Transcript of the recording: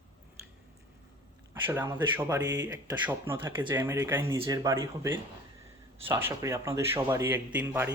আসলে আমাদের সবারই একটা স্বপ্ন থাকে যে আমেরিকায় নিজের বাড়ি হবে। সো আশা করি আপনাদের সবারই একদিন বাড়ি।